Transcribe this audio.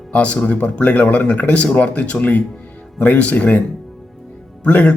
ஆசீர்வதிப்பார். பிள்ளைகளை வளருங்கள். கடைசி ஒரு வார்த்தை சொல்லி நிறைவு செய்கிறேன். பிள்ளைகள்.